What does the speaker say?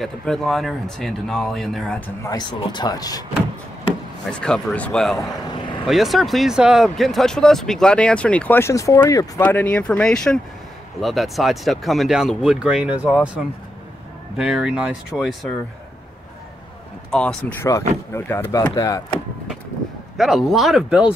Got the breadliner and sand Denali in there, adds a nice little touch. Nice cover as well. Well, yes, sir, please get in touch with us. We'll be glad to answer any questions for you or provide any information. I love that side step coming down. The wood grain is awesome. Very nice choice, sir. Awesome truck, no doubt about that. Got a lot of bells.